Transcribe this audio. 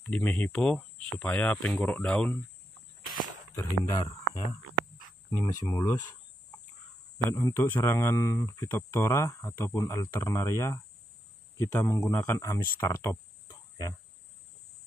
Dimehipo supaya penggorok daun terhindar ya. Ini masih mulus. Dan untuk serangan Phytophthora ataupun Alternaria kita menggunakan Amistartop ya.